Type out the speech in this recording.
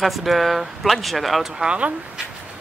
Even de plantjes uit de auto halen.